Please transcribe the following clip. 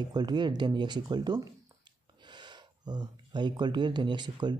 Equal to 8, then x equal to y equal to 8, then x equal.